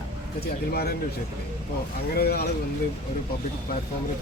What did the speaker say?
ചേച്ചി, അഖിൽമാരാന്റെ വിഷയത്തിൽ ഇപ്പോൾ അങ്ങനെ ഒരാൾ വന്ന് ഒരു പബ്ലിക് പ്ലാറ്റ്ഫോമിൽ.